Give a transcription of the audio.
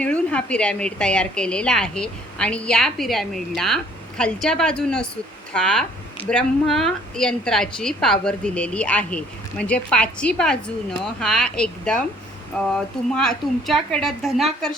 मिळून हा पिरॅमिड तयार केलेला आहे आणि या पिरॅमिडला खालच्या बाजूनं सुद्धा ब्रह्मयंत्राची पावर दिलेली आहे. म्हणजे पाची बाजूनं हा एकदम तुमच्याकडं धनाकर्षण.